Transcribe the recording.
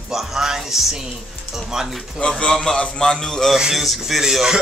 Behind the scene of my new porn. Of my new music video.